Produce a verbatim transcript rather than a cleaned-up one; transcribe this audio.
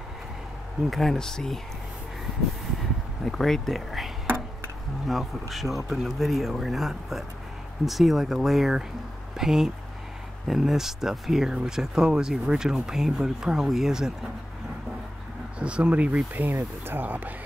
You can kind of see, like right there. I don't know if it'll show up in the video or not, but you can see like a layer paint and this stuff here, which I thought was the original paint, but it probably isn't. So somebody repainted the top.